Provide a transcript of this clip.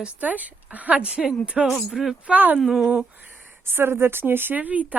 Jesteś? A dzień dobry panu. Serdecznie się witam.